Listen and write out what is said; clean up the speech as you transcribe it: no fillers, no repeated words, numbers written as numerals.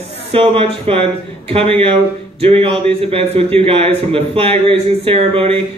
So much fun coming out, doing all these events with you guys, from the flag raising ceremony.